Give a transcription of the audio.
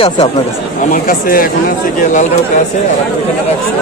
আছে আপনার কাছে? আমার কাছে এখন আছে গিয়ে লাল ডাউকা আছে, আর ওইখানে রাখছি।